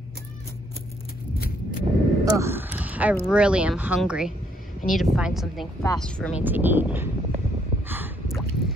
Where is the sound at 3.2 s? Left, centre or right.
Centre.